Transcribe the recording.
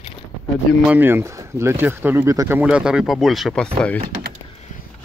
Один момент для тех, кто любит аккумуляторы побольше поставить.